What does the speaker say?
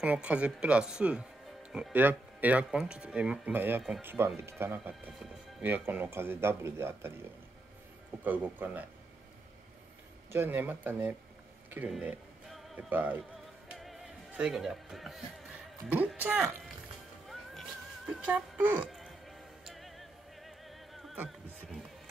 この風プラスエアコン、ちょっと今エアコン基板で汚かったけど、エアコンの風ダブルで当たるように。他動かない。じゃあね、またね。切るね。バイバイ。最後にアップ。ブーちゃんブーちゃんアップ。またあくびするの。